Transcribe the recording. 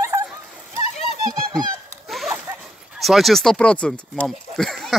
Słuchajcie, 100% mam.